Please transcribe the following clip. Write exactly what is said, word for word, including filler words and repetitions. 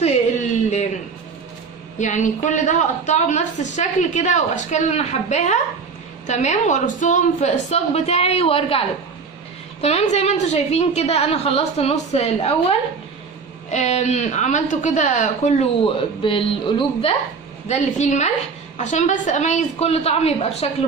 ال... يعني كل ده هقطعه بنفس الشكل كده وأشكال اللي أنا حباها، تمام، وارصهم في الصاج بتاعي وارجع لكم. تمام، زي ما أنتم شايفين كده أنا خلصت النص الأول، عملته كده كله بالقلوب ده ده اللي فيه الملح عشان بس أميز كل طعم يبقى بشكل.